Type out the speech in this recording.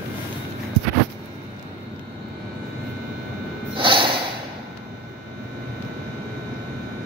(no speech)